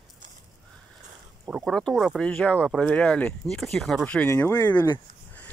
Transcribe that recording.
Прокуратура приезжала, проверяли, никаких нарушений не выявили.